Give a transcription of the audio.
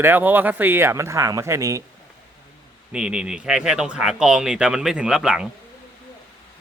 แล้วเพราะว่าคัสซีอ่ะมันถ่างมาแค่นี้ นี่นี่นี่แค่ตรงขากองนี่แต่มันไม่ถึงรับหลัง